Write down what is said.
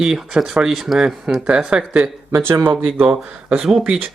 I przetrwaliśmy te efekty. Będziemy mogli go złupić.